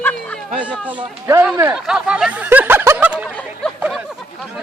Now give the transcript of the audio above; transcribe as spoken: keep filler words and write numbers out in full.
Hayır yakala. Gelme.